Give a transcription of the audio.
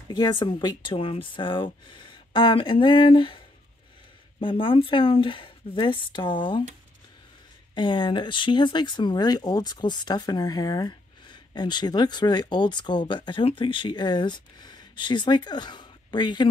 Like, he has some weight to him. So, and then my mom found this doll, and she has like some really old school stuff in her hair, and she looks really old school, but I don't think she is. She's like where you can